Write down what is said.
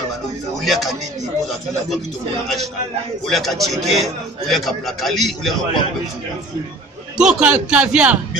Oliaka nini mpo ozala na voix kitoko na age na yo? Oliaka cheke, oliaka plakali, oliaka kwanga mpe mfumbwa? To caviar.